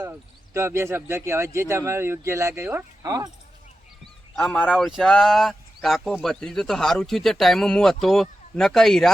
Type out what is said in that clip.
તો બે શબ્દ કહેવાય જે તમારે યોગ્ય લાગે હો. હા. આ મારા ઓળશા કાકો ભત્રીજો તો સારું થયું તે ટાઈમ હું હતો, નકર હીરા.